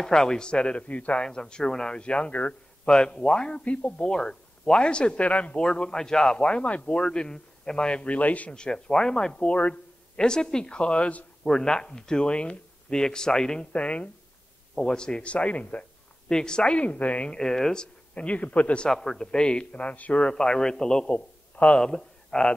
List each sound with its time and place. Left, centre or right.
0.0 s speech: centre
8.5 s speech: centre
11.4 s speech: centre
17.4 s speech: centre
18.1 s speech: left
18.9 s speech: centre
20.3 s speech: centre
21.1 s a man's voice: left
21.8 s speech: centre